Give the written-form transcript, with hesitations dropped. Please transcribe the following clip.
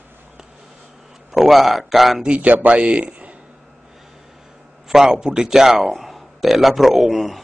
เพราะว่าการที่จะไป เฝ้าพุทธเจ้าแต่ละพระองค์